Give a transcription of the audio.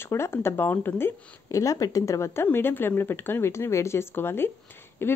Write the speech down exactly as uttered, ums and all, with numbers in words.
కూడా అంత బాగుంటుంది. ఇలా పెట్టిన తర్వాత మీడియం ఫ్లేమ్లో పెట్టుకొని వీటిని వేడి చేసుకోవాలి. ఇవి.